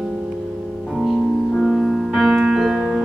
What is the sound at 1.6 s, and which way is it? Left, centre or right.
Music, centre.